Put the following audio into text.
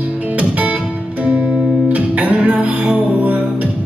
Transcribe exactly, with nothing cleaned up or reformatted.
And the whole world.